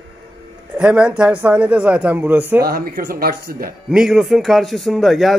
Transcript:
Hemen tersanede zaten burası. Aha, Migros'un karşısında. Migros'un karşısında. Gel.